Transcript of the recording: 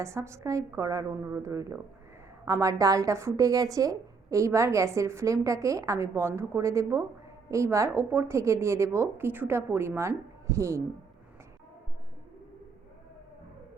Subscribe করার অনুরোধ রইল। আমার ডালটা ফুটে গেছে। এইবার গ্যাসের ফ্লেমটাকে আমি বন্ধ করে দেব। এইবার ওপর থেকে দিয়ে দেব কিছুটা পরিমাণ হিং।